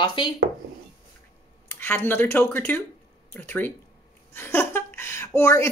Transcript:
Coffee, had another toke or two or three. Or if